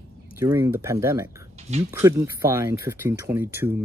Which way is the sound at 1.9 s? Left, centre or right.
Centre.